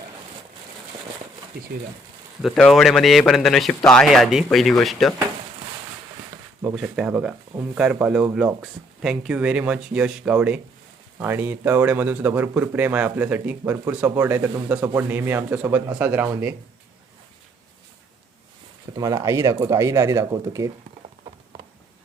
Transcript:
पिशवीला. जो तळवडेमध्ये येईपर्यंत नशीब तो आहे आधी पहिली गोष्ट. बघू शकता, हा बघा, ओमकार पालव blogs. Thank you very much Yash Gawade. आणि तळवडेमधून सुद्धा भरपूर प्रेम आहे आपल्यासाठी, भरपूर सपोर्ट आहे. तर तुमचा सपोर्ट नेहमी आमच्यासोबत असाच राहून दे. सो तुम्हाला आई दाखवतो, आईला आधी दाखवतो केक.